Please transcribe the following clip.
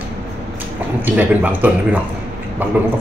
กินได้เป็นบางต้นนะพี่น้อง บางต้นมันก็